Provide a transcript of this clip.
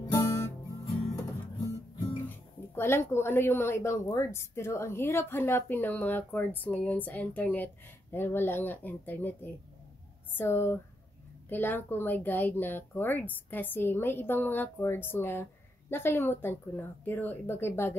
Hindi ko alam kung ano yung mga ibang words, pero ang hirap hanapin ng mga chords ngayon sa internet dahil wala nga internet eh. So, kailangan ko may guide na chords kasi may ibang mga chords nga nakalimutan ko na. Pero ibagay-bagay.